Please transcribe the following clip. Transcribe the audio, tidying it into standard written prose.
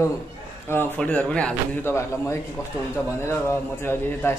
फोटोजहरू पनि हालिदिन्छु तपाईँहरूलाई म के कस्तो हुन्छ भनेर। र म चाहिँ अहिले यता।